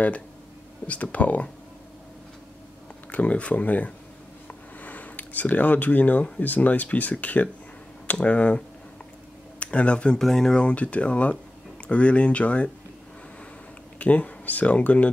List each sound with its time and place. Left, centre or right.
0.8 s speech: left
3.1 s speech: left
4.5 s a sound: left
6.4 s speech: left
13.9 s speech: left